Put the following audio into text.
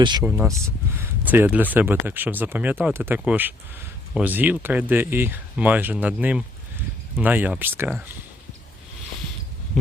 Що у нас, це я для себе так, щоб запам'ятати також. Ось гілка йде і майже над ним Ноябрська.